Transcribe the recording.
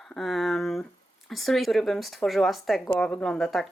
Strój, który bym stworzyła z tego, wygląda tak.